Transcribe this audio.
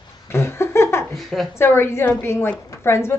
So are you end up being like friends with